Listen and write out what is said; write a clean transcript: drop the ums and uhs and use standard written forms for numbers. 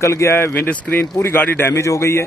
गया है, wind screen, पूरी गाड़ी डैमेज हो गई है।